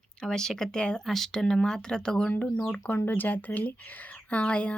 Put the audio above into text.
ಅವಶ್ಯಕತೆ ಅಷ್ಟನ್ನು ಮಾತ್ರ ತಗೊಂಡು ನೋಡಿಕೊಂಡು ಜಾತ್ರೆಯಲ್ಲಿ.